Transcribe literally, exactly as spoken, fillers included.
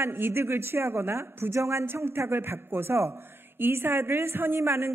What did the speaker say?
이득을 취하거나 부정한 청탁을 받고서 이사를 선임하는.